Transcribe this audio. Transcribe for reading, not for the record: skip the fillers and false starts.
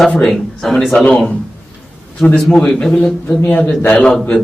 Suffering, someone is alone. Through this movie, maybe let me have a dialogue with.